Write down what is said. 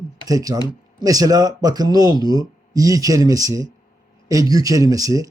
Tekrar. Mesela bakın ne oldu? İyi kelimesi, edgü kelimesi.